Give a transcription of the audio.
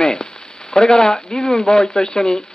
これからリズムボーイと一緒に。